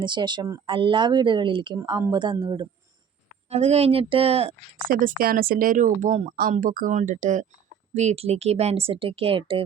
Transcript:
ശേഷം എല്ലാ വീടുകളിലേക്കും അമ്പ് തന്നു വിടും. അത് കഴിഞ്ഞിട്ട് സെബസ്ത്യാനോസിന്റെ രൂപവും അമ്പൊക്കെ കൊണ്ടിട്ട് വീട്ടിലേക്ക് ബാൻഡ് സെറ്റൊക്കെ ആയിട്ട്.